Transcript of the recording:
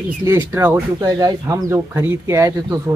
इसलिए एक्स्ट्रा हो चुका है गाइस। हम जो खरीद के आए थे तो।